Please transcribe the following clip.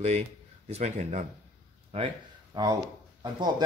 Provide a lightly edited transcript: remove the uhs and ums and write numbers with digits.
This one can done. Right? Now, on top of that,